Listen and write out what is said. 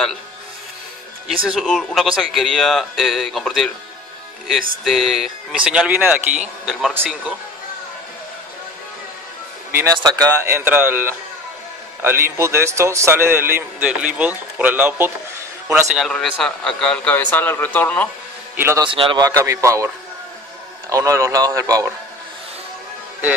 Y esa es una cosa que quería compartir. Mi señal viene de aquí, del Mark 5. Viene hasta acá, entra al input de esto, sale del input por el output. Una señal regresa acá al cabezal, al retorno, y la otra señal va acá a mi power, a uno de los lados del power.